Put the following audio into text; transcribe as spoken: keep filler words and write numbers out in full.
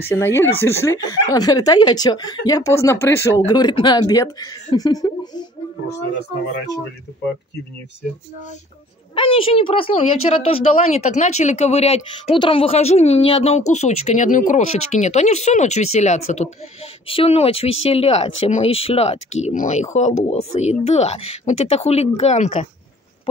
Все наелись, ушли. Он говорит, а я что? Я поздно пришел, говорит, на обед. В прошлый раз наворачивали-то поактивнее все. Они еще не проснулись. Я вчера тоже дала, они так начали ковырять. Утром выхожу, ни, ни одного кусочка, ни одной крошечки нет. Они всю ночь веселятся тут. Всю ночь веселятся, мои сладкие, мои холосые. Да, вот эта хулиганка.